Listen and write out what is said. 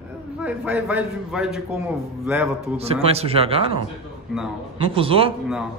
Vai de como leva tudo, né? Você conhece o GH, não? Não. Nunca usou? Não.